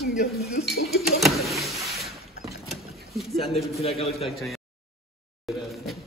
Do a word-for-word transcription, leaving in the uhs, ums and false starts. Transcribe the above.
Sen de bir plakalık takacaksın ya.